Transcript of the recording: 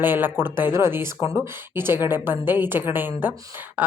ಎಲ್ಲ ಕೊಡ್ತಾಯಿದ್ರು. ಅದು ಈಸ್ಕೊಂಡು ಈಚೆಗಡೆ ಬಂದೆ. ಈಚೆ ಕಡೆಯಿಂದ.